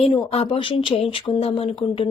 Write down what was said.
నేను అబార్షన్ చేయించుకుందాం అనుకుంటున్నాను.